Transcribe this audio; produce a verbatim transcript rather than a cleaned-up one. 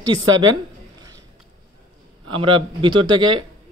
Seven. আমরা ভিতর থেকে।